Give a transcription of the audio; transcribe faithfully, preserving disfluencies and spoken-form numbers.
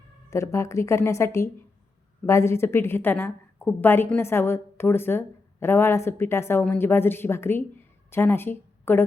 तर भाकरी करण्यासाठी बाजरीचं पीठ घेताना खूप बारीक नसावं, थोडंसं रवाळ असं पीठ असावं, म्हणजे बाजरीची भाकरी छान अशी कडक.